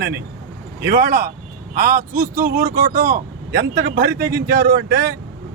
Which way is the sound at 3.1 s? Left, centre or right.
Right.